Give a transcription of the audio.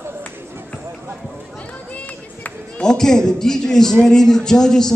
Okay, the DJ is ready, the judges.